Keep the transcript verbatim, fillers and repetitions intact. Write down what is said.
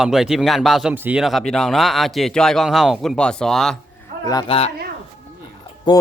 ร้อมด้วยทีมงานบ่าวสมศรีเนาะครับพี่น้องเนาะอาเจจอยของเฮาคุณพ่อสอ แล้วก็ โก